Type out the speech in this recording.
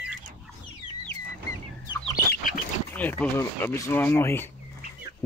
Pozor, aby som vám nohy.